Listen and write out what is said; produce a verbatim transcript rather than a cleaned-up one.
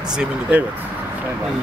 Zemini. Evet.